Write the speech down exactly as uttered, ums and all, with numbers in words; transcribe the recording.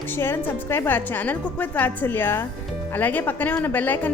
Share and subscribe our channel Cook with Vatsalya. అలాగే పక్కనే ఉన్న బెల్ ఐకాన్.